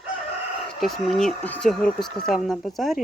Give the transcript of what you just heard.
Хтось мені цього року сказав на базарі,